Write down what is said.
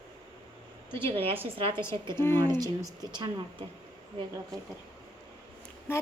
तुझ्याकडे असेच राहते शक्यतो नॉडचे, नुसते छान वाटते, वेगळं काहीतरी.